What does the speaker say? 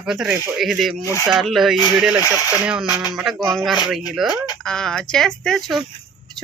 లేకపోతే రేపు. ఇది 3 సార్లు ఈ వీడియోలో చెప్తూనే ఉన్నాను అనమాట. గోంగూర రొయ్యలు చేస్తే.